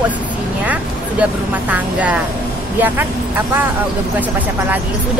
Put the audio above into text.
Posisinya sudah berumah tangga. Dia kan udah bukan siapa-siapa lagi. Sudah.